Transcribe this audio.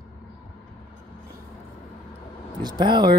There's power.